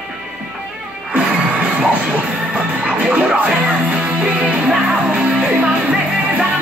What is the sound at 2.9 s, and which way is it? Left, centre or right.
Music, right.